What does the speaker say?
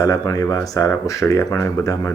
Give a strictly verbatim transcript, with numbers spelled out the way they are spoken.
પણ એવા, સારા ઓસડિયા પણ બધામાં.